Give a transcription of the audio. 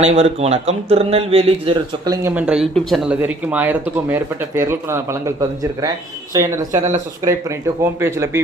அனைவருக்கும் வணக்கம். திருநெல்வேலி ஜோதிடர் சொக்கலிங்கம் என்ற யூடியூப் சேனல் இது வரைக்கும் 1000க்கும் மேற்பட்ட பேர்களுக்கு நான் பலன்கள் பதிஞ்சிருக்கிறேன். ஸோ என்னோட சேனலை சப்ஸ்கிரைப் பண்ணிவிட்டு ஹோம் பேஜில் போய்